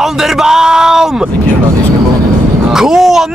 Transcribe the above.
Anderbaum! Konung!